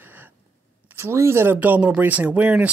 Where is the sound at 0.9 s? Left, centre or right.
Right.